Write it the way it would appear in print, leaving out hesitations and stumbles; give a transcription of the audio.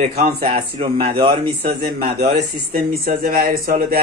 فرکانس اصلی رو مدار می‌سازه، مدار سیستم می‌سازه و ارسال.